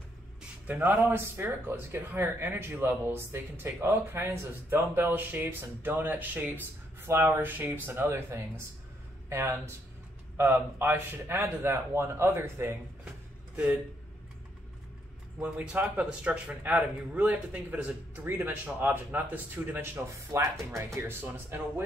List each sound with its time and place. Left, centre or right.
0.7 s a man's voice: right
8.1 s a man's voice: right
10.3 s a man's voice: right
15.4 s speech: centre
20.1 s speech: right
21.1 s speech: right